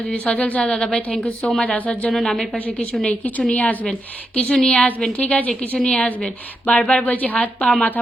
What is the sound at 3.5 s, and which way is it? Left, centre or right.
Speech, left.